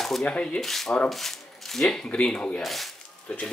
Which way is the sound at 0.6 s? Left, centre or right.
Centre.